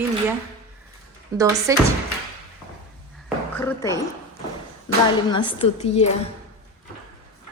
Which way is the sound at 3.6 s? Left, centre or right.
Centre.